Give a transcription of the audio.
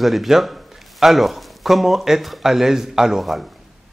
Vous allez bien? Alors, comment être à l'aise à l'oral?